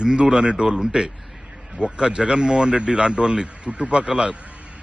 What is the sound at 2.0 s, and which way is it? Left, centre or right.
A man's voice, right.